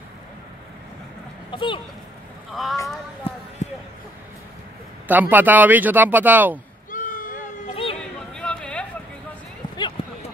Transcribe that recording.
Está empatado, bicho, está empatado.